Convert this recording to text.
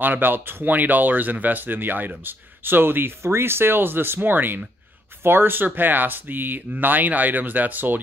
on about $20 invested in the items. So the 3 sales this morning far surpassed the 9 items that sold.